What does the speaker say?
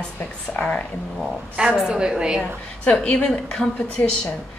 Aspects are involved. Absolutely. So, yeah. So even competition.